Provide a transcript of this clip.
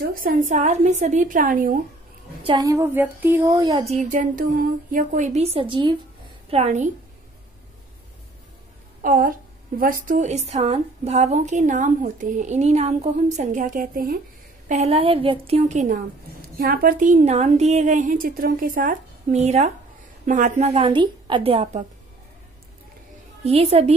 जो संसार में सभी प्राणियों, चाहे वो व्यक्ति हो या जीव जंतु हो या कोई भी सजीव प्राणी, और वस्तु, स्थान, भावों के नाम होते हैं। इन्हीं नाम को हम संज्ञा कहते हैं। पहला है व्यक्तियों के नाम। यहाँ पर तीन नाम दिए गए हैं चित्रों के साथ, मीरा, महात्मा गांधी, अध्यापक। ये सभी।